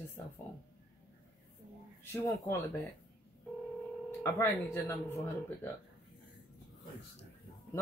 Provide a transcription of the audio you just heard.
Your cell phone. She won't call it back. I probably need your number for her to pick up. No.